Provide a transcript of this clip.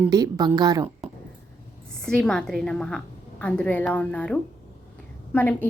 వెండి, బంగారం. శ్రీమాత్రే నమః. అందరూ ఎలా ఉన్నారు? మనం ఈ